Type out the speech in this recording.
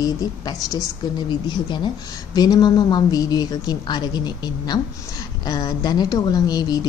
Patch test කරන විදිහ ගැන වෙනමම මම වීඩියෝ එකකින් අරගෙන එන්නම්. දැනට ඔයගොල්ලන් මේ වීඩියෝ.